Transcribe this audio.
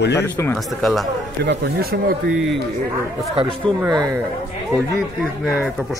Ευχαριστούμε. Να είστε καλά. Και να τονίσουμε ότι ευχαριστούμε πολύ το